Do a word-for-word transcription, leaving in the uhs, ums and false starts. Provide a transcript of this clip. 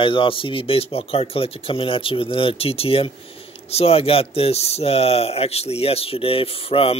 Guys, all C B Baseball Card Collector coming at you with another T T M. So I got this uh, actually yesterday from